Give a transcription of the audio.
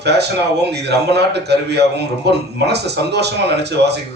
ஃபேஷனாகவும் இது நம்ம நாட்டு கருவியாகவும் ரொம்ப மனசு சந்தோஷமா நினைச்சு வாசிக்கிறது.